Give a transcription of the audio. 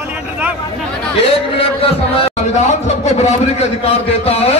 1 minute का समय। संविधान सबको बराबरी के अधिकार देता है।